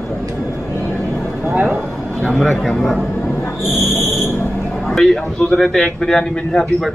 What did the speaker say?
Camera camera. भाई हम सोच रहे थे एक बिरयानी मिल जाती, बट।